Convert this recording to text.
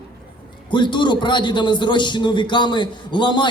Культуру прадідами зрощену віками ламай.